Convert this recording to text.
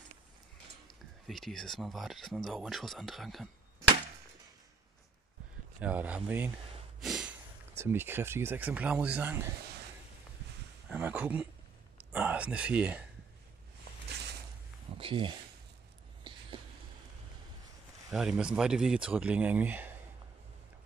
Wichtig ist, dass man wartet, dass man sauberen Schuss antragen kann. Ja, da haben wir ihn. Ziemlich kräftiges Exemplar, muss ich sagen. Mal gucken. Ah, ist eine Fee. Okay. Ja, die müssen weite Wege zurücklegen irgendwie.